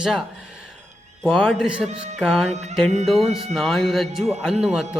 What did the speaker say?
ಕ್ವಾಡ್ರಿಸೆಪ್ಸ್ ಟೆಂಡೋನ್ ಸ್ನಾಯುರಜ್ಜು ಅನ್ನುವ.